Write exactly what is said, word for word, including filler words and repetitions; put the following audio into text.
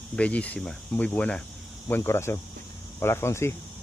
Bellísima, muy buena, buen corazón. Hola, Alfonsi.